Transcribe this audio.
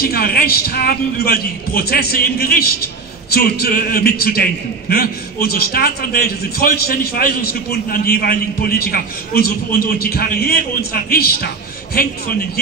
Recht haben, über die Prozesse im Gericht mitzudenken. Ne? Unsere Staatsanwälte sind vollständig weisungsgebunden an die jeweiligen Politiker. Und die Karriere unserer Richter hängt von den